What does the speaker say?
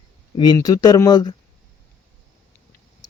विंचू तर मग.